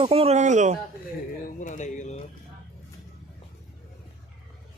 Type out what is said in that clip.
কোমর ভেঙে গেল। গেল।